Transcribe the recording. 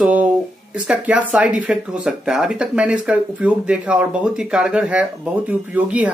तो इसका क्या साइड इफेक्ट हो सकता है? अभी तक मैंने इसका उपयोग देखा और बहुत ही कारगर है, बहुत ही उपयोगी है।